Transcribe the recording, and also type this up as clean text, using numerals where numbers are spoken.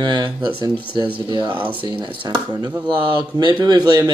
Anyway, that's the end of today's video. I'll see you next time for another vlog. Maybe with Liam.